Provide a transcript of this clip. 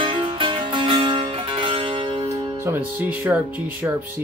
So I'm in C sharp, G sharp, C